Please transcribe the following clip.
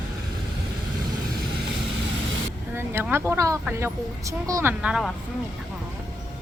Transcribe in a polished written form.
저는 영화 보러 가려고 친구 만나러 왔습니다.